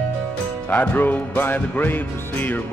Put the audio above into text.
I drove by the grave to see her.